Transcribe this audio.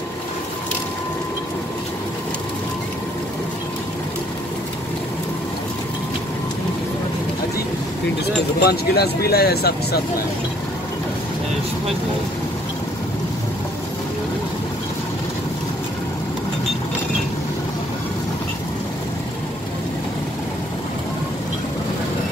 हाँ जी, तो पांच गिलास भी लाया, हिसाब के साथ लाया।